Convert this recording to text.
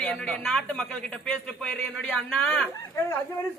என்னுடைய நாட்டு மக்கள் கிட்ட பேசிட்டு போயிரு என்னுடைய அண்ணா. எனக்கு 5 மணி.